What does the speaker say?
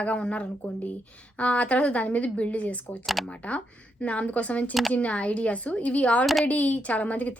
ఉన్నారనుకోండి, ఆ తర్వాత దాని మీద బిల్డ్ చేసుకోవచ్చు అనమాట. అందుకోసం చిన్న చిన్న ఐడియాస్ ఇవి ఆల్రెడీ చాలామందికి.